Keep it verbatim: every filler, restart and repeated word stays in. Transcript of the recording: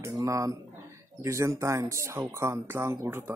Reng nan Byzantines ho khan tlang bulṭhuta.